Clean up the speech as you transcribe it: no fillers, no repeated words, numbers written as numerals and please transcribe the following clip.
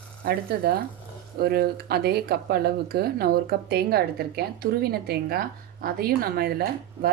அடுத்ததாக ஒரு அதே கப் அளவுக்கு நான் ஒரு கப் தேங்காய் எடுத்திருக்கேன், துருவின தேங்காய். அதையும் நம்ம இதில்.